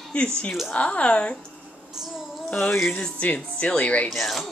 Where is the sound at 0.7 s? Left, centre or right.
Left.